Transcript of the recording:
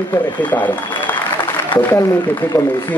Respetar. Totalmente estoy convencido.